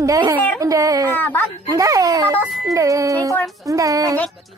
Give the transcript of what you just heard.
Hindi. Hindi. Bag? Hindi. Sapatos? Hindi. Uniform? Hindi. Project?